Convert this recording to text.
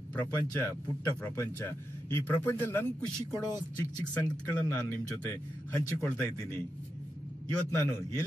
ಪ್ರಪಂಚ ಪುಟ್ಟ ಪ್ರಪಂಚ. ಈ ಪ್ರಪಂಚದಲ್ಲಿ ನನ್ ಖುಷಿ ಕೊಡೋ ಚಿಕ್ಕ ಚಿಕ್ಕ ಸಂಗತಿಗಳನ್ನ ನಾನು ನಿಮ್ ಜೊತೆ ಹಂಚಿಕೊಳ್ತಾ ಇದ್ದೀನಿ. ಇವತ್ತು ನಾನು.